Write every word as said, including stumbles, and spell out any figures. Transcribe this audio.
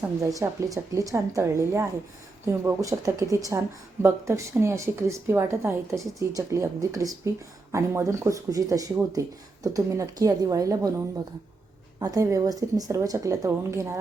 समजायची आपली चकली छान तळलेली आहे. तुम्ही बघू शकता किती छान बघता क्षणी अशी क्रिस्पी वाटत आहे. तशीच ही चकली अगदी क्रिस्पी आणि मधून खुसखुशीत अशी होते. तर तुम्ही नक्की या दिवाळीला बनवून बघा. आता व्यवस्थित मी सर्व चकल्या तळून घेणार.